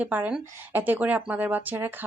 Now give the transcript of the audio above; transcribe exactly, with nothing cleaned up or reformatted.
পারেন, এতে করে আপনাদের বাচ্চারা।